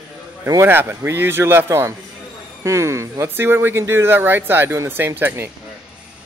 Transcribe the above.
And what happened? We used your left arm. Let's see what we can do to that right side doing the same technique.